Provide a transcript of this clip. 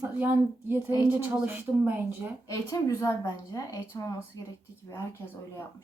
Yani yeterince Eğitim çalıştım bence. Eğitim güzel bence. Eğitim olması gerektiği gibi herkes öyle yapmış.